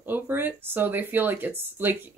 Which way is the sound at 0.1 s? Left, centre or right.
Right.